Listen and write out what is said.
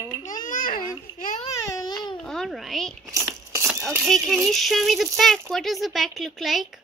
All right. Okay, can you show me the back? What does the back look like?